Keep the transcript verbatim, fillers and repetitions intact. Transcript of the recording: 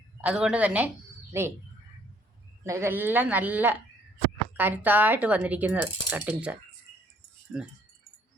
അതുകൊണ്ട് തന്നെ ദേ ഇതെല്ലാം നല്ല കരുത്തായിട്ട് വന്നിരിക്കുന്ന കട്ടിങ്സ്.